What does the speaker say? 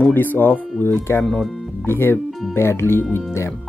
Mood is off, we cannot behave badly with them.